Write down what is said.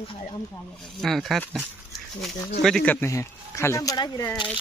हाँ, खा ना, कोई दिक्कत नहीं है, खा ले। बड़ा गिरा है।